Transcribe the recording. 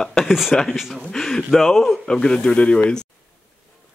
It's actually, no? I'm gonna do it anyways.